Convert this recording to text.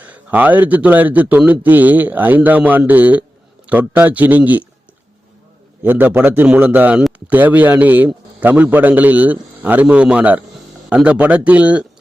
1995ஆம் ஆண்டு தொட்டா சினுங்கி என்ற படத்தின் மூலம்தான் தேவயானி தமிழ் படங்களில் அறிமுகமானார். அந்த படத்தில்